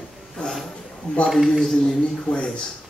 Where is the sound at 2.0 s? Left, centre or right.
Left.